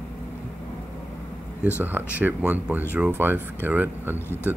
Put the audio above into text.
Here's a heart-shaped 1.05 carat unheated